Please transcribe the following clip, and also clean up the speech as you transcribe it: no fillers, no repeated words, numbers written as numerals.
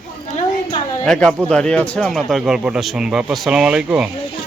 এক আপু দাঁড়িয়ে আছে, আমরা তার গল্পটা শুনবো। আপু আসসালামু আলাইকুম।